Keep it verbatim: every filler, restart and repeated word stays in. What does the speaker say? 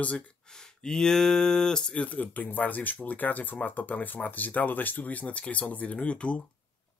Music. E uh, eu tenho vários livros publicados em formato de papel e em formato digital. Eu deixo tudo isso na descrição do vídeo no YouTube.